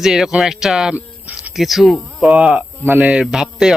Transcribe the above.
যে এরকম একটা কিছু পাওয়া মানে ভাবতে।